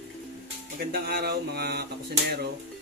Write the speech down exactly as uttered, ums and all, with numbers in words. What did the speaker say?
Magandang araw mga kakusinero.